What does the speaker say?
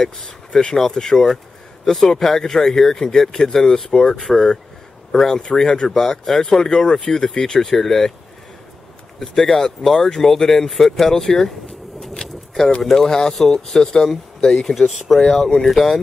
Fishing off the shore. This little package right here can get kids into the sport for around 300 bucks. And I just wanted to go over a few of the features here today. They got large molded in foot pedals here. Kind of a no hassle system that you can just spray out when you're done.